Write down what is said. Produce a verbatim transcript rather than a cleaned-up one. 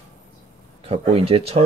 갖고 이제 처음.